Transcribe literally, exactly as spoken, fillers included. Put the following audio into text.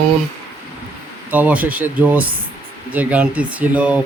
তো অবশেষে জোস যে গানটি ছিল।